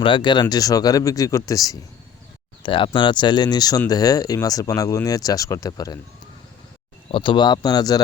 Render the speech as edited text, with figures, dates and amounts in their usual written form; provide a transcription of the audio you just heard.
আমরা গ্যারান্টি সহকারে বিক্রি করতেছি। তাই আপনারা চাইলে নিঃসন্দেহে এই মাছের পোনাগুলো নিয়ে চাষ করতে পারেন। অথবা আপনারা যারা